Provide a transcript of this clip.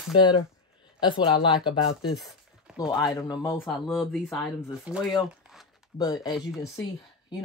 Better. That's what I like about this little item the most. I love these items as well. But as you can see,